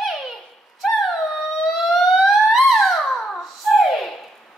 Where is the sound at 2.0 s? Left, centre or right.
Centre.